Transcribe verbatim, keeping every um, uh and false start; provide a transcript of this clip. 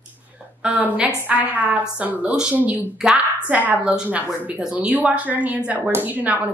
Um, next, I have some lotion. You got to have lotion at work because when you wash your hands at work, you do not want to